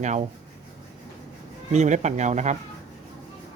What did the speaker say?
เงา นี่ยังไม่ได้ปัดเงานะครับ